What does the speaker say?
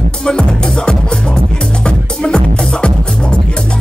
My Nikes on.